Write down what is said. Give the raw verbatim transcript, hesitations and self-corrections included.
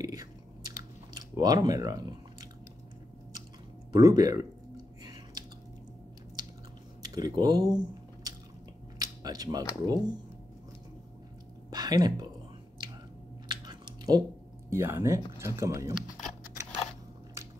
Watermelon, 블루베리, 그리고 마지막으로 파인애플. 어? 이 안에 잠깐만요.